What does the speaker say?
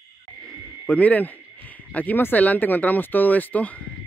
Pues miren, aquí más adelante encontramos todo esto.